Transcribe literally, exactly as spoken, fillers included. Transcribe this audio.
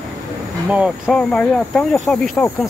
Moto, só, mas até onde a sua vista alcança.